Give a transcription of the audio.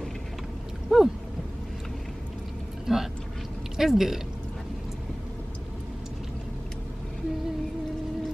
Woo. It's good.